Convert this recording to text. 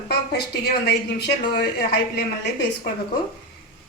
ಸ್ವಲ್ಪ ಫಸ್ಟಿಗೆ ಒಂದು 5 ನಿಮಿಷ ಹೈ ಫ್ಲೇಮಲ್ಲಿ ಬೇಯಿಸ್ಕೊಳ್ಬೇಕು.